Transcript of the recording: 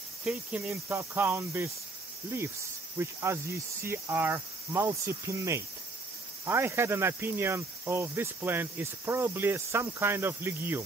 Taking into account these leaves, which as you see are multipinnate, I had an opinion of this plant is probably some kind of legume.